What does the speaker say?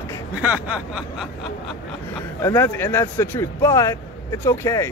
And that's the truth. But it's okay.